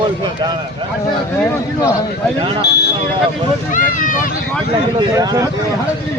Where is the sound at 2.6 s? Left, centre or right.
Left.